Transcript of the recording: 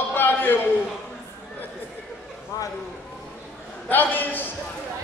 Ọgba rrie emu. That means.